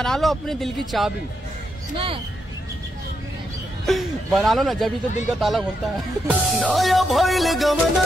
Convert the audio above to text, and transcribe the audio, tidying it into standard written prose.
बना लो अपने दिल की चाबी। मैं बना लो ना, जब भी तो दिल का ताला खुलता है। नया भइल गमना।